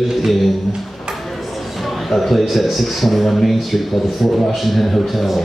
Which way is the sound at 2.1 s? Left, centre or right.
Centre.